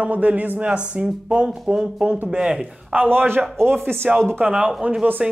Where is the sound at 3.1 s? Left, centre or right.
Right.